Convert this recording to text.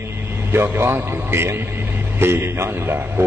Do có điều kiện thì nó là vô.